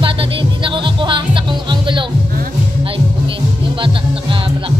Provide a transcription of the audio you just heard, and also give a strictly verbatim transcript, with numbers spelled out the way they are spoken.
Bata din, hindi na ako kakuha sa kong anggulo. Ay, okay. Yung bata naka-black.